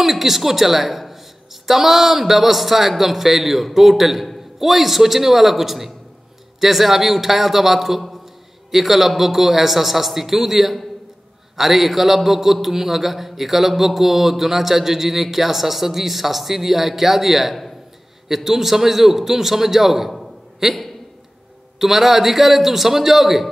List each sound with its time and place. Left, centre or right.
0.0 s a woman's voice: centre
21.7 s a woman's voice: centre